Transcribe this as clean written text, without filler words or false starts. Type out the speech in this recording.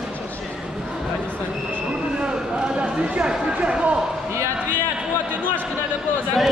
И ответ, вот, и ножку надо было.